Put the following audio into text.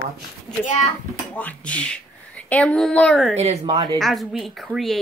Just watch and learn. It is modded. As we create.